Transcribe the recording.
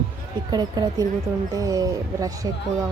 ఇక్కడెక్కడ తిరుగుతుంటే రష్ ఎక్కువగా.